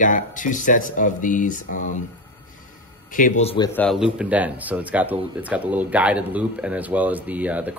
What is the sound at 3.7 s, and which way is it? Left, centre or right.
A man's voice, centre.